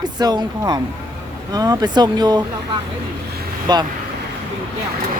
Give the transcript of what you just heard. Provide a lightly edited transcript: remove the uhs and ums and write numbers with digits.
ไปส่งพร้อม อ๋อ ไปส่งอยู่ เราฟังได้นี่ บ่ กินแก้วอยู่